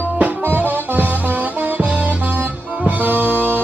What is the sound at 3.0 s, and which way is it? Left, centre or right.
Music, right.